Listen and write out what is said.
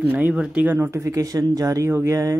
नई भर्ती का नोटिफिकेशन जारी हो गया है।